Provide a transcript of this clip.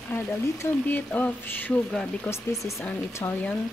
Add a little bit of sugar because this is an Italian.